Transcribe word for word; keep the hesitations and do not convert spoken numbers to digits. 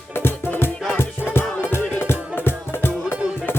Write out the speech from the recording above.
নতুন গান শোনাও রে তোমরা, নতুন।